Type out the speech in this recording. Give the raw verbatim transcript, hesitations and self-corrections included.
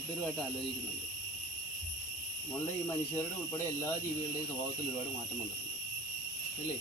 താല്പര്യമായിട്ട് ആലോചിക്കുന്നുണ്ട്. നമ്മളുടെ ഈ മനുഷ്യരുടെ ഉൾപ്പെടെ എല്ലാ ജീവികളുടെയും സ്വഭാവത്തിൽ ഒരുപാട് മാറ്റം വന്നിട്ടുണ്ട്, അല്ലേ?